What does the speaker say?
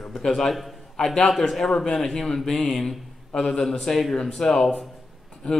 Because I doubt there's ever been a human being other than the Savior himself who